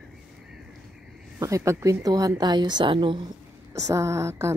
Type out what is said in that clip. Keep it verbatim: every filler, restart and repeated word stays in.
Makipagkwentuhan tayo sa ano, sa